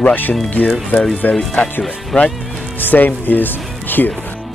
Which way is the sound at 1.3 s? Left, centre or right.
Centre.